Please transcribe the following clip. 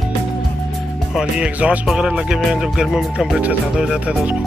और ये एग्जॉस्ट वगैरह लगे हुए हैं, जब गर्मियों में टेम्परेचर ज़्यादा हो जाता है तो उसको।